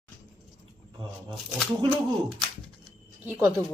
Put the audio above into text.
বাবা, কতগুলো গো! কি কত?